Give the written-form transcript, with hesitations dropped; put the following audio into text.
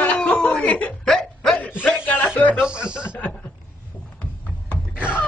¿Qué carajo?